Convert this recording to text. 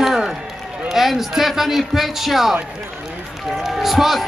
And Stephanie Peccia. Sports.